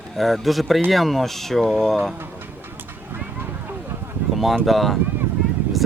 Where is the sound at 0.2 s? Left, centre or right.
Centre.